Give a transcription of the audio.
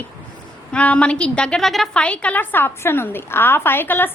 మనకి దగ్గర దగ్గర 5 కలర్స్ ఆప్షన్ ఉంది. ఆ 5 కలర్స్.